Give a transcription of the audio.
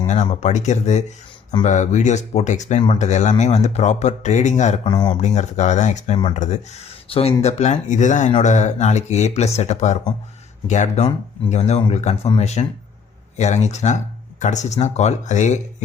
நம்ம படிக்கிறது, நம்ம வீடியோஸ் போட்டு எக்ஸ்பிளைன் பண்ணுறது எல்லாமே வந்து ப்ராப்பர் ட்ரேடிங்காக இருக்கணும் அப்படிங்கிறதுக்காக தான் எக்ஸ்பிளைன் பண்ணுறது. ஸோ இந்த பிளான் இதுதான் என்னோடய நாளைக்கு A+ செட்டப்பாக இருக்கும். கேப் டவுன் இங்கே வந்து உங்களுக்கு கன்ஃபர்மேஷன் இறங்கிச்சுன்னா கிடச்சிச்சின்னா கால், அதே.